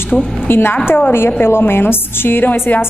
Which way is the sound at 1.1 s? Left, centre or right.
Left.